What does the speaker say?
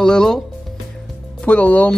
A little, put a little.